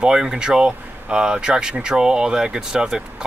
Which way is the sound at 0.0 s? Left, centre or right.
Centre.